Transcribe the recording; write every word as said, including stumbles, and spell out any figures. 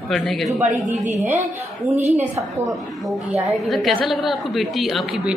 जो पढ़ने के लिए। बड़ी दीदी हैं उन्हीं ने सबको वो किया है कि अच्छा, कैसा लग रहा है आपको बेटी, आपकी बेटी?